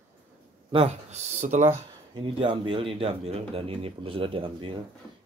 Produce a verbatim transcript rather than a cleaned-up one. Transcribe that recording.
Nah, setelah ini diambil, ini diambil, dan ini pun sudah diambil.